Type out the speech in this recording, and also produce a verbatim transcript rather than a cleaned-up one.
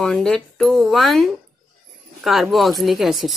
Bonded to one carboxylic acid.